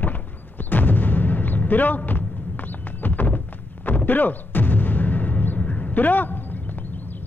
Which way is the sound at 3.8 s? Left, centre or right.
Left.